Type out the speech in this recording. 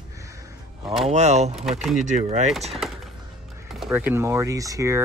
Oh well, what can you do, right? Rick and Morty's here.